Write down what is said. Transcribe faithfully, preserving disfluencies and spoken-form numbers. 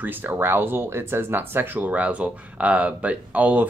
Increased arousal, it says, not sexual arousal, uh, but all of